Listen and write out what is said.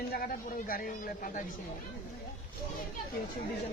জায়গাটা পুরো গাড়ি পাল্টা দিছে। ডিজেল।